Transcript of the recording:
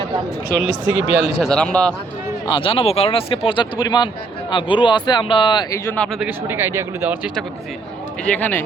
40 থেকে 42 হাজার। আমরা জানাবো, কারণ আজকে পর্যাপ্ত পরিমাণ গরু আছে, আমরা এই জন্য আপনাদেরকে সঠিক আইডিয়াগুলো দেওয়ার চেষ্টা করতেছি। এই যে এখানে।